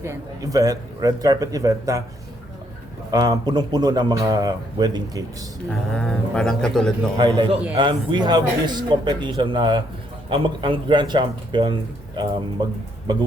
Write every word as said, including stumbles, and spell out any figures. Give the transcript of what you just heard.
Event. Event, red carpet event na um, punong-puno ng mga wedding cakes. Ah, parang katulad noon. Highlight. Yes. Um, we have this competition na ang, mag- ang grand champion um, mag, mag.